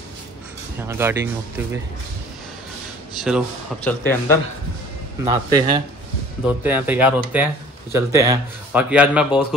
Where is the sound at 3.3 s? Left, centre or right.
Centre.